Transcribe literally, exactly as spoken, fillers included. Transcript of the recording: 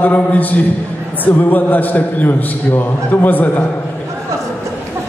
Robić i sobie oddać te pieniążki. O, to może tak.